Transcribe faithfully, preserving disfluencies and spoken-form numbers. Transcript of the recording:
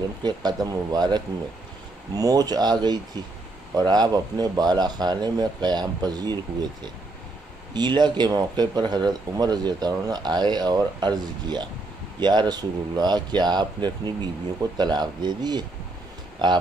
के कदम मुबारक में मोच आ गई थी और आप अपने बालाखाने में क़याम पज़ीर हुए थे। ईला के मौके पर हज़रत उमर रज़ी अल्लाह अन्हु आए और अर्ज़ किया, या रसूलुल्लाह, क्या आपने अपनी बीवियों को तलाक़ दे दी है? आप।